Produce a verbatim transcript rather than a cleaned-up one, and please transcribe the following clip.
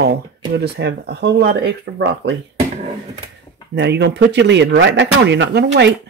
We'll just have a whole lot of extra broccoli. Now you're gonna put your lid right back on. You're not gonna wait.